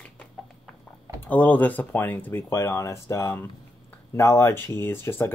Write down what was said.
A little disappointing, to be quite honest. Not a lot of cheese, just like